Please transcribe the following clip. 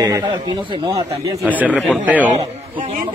Hacer reporteo.